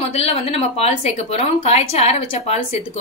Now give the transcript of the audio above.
முதல்ல வந்து நம்ம பால் சேர்க்க போறோம். காய்ச்சி ஆற வச்ச பால் சேர்த்துக்கோ.